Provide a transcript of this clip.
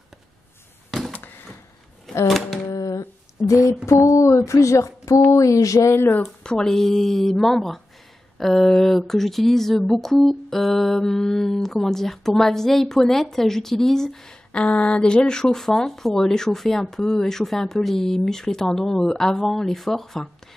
Des pots, plusieurs pots et gels pour les membres que j'utilise beaucoup. Comment dire, pour ma vieille ponette, j'utilise des gels chauffants pour les chauffer un peu, échauffer un peu les muscles et tendons avant l'effort, enfin.